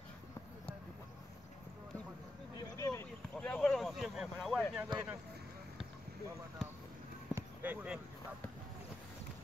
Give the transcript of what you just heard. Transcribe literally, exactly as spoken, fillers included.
We are going to same way, man. Why me I going? Hey, hey.